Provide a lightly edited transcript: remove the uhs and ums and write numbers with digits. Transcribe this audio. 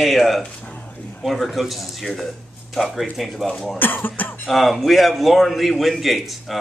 Hey, one of our coaches is here to talk great things about Lauren. We have Lauren Lee Wingate.